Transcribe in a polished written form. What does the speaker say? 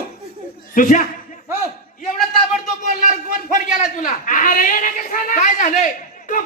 सुशा, हो. एवढं ताबडतोब बोलणार कोण फोन केला तुला? अरे ये ना कशाला? काय झालंय?